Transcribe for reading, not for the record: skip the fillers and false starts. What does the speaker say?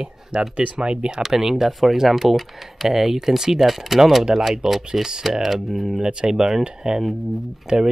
That this might be happening, that for example you can see that none of the light bulbs is let's say burned, and there